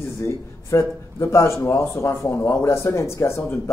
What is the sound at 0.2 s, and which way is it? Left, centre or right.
A man's voice, left.